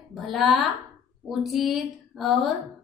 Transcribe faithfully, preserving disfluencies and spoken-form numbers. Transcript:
भला, उचित और।